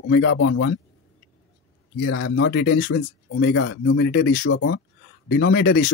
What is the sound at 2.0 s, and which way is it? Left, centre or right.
Speech, left.